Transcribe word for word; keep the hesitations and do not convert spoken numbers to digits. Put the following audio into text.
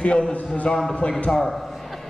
Feel his, his arm to play guitar.